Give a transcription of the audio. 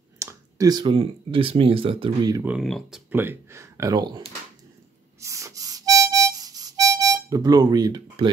This means that the reed will not play at all. The blow reed